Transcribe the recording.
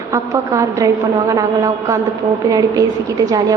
அப்பா car drive பண்ணுவாங்க, நாங்கள்லாம் உட்காந்துப்போம், பின்னாடி பேசிக்கிட்டு ஜாலியாக.